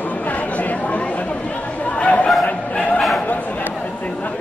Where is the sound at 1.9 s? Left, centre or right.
Left.